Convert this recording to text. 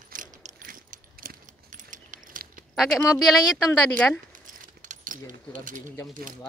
Pakai mobil yang hitam tadi kan? Iya, itu kan pinjam cuma.